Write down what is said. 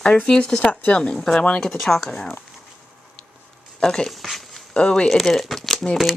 I refuse to stop filming, but I want to get the chocolate out. Okay. Oh wait, I did it. Maybe.